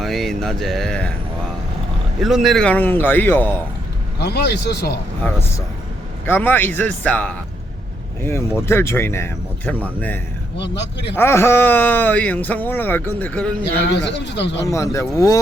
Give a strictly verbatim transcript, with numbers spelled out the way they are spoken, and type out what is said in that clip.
이 낮에 와, 일로 내려가는 건가 이요? 가만히 있어서. 알았어. 가만 있었어. 이게 모텔 초이네. 모텔 맞네. 와, 나그리. 아하, 이 영상 올라갈 건데 그런 이야기를 야, 음주단속 하면 안 돼. 우와.